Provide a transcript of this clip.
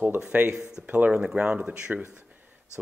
Hold of faith, the pillar and the ground of the truth. So